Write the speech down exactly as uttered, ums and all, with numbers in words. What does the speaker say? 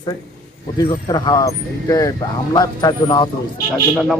প্রতিপক্ষের হামলায় চারজন আহত হয়েছে। চারজনের নাম।